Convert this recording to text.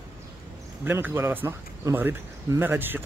بلا ما نكذبوا على راسنا، المغرب ما غاديش.